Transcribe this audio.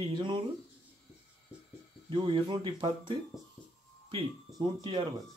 200, U 210, B 160.